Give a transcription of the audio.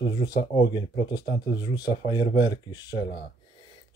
Rzuca ogień, protestantyzm rzuca fajerwerki, strzela.